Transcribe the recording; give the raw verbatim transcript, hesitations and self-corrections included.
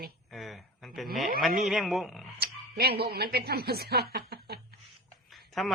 เออ มันเป็นแมงมันมีแมงบง แมงบงมันเป็นธรรมชาติ ธรรม